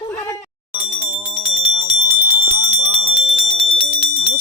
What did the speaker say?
Ram Ram Hare Hare.